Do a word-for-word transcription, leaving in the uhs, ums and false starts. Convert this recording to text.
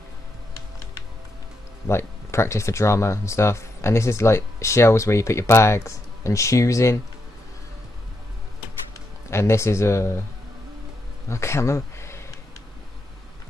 Like practice for drama and stuff. And this is like shelves where you put your bags and shoes in. And this is a, I can't remember.